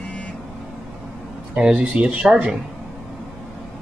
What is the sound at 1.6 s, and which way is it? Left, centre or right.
Speech, centre.